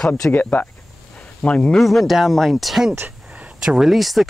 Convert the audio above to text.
Club to get back. My movement down, my intent to release the